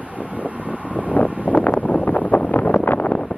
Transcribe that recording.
(no speech)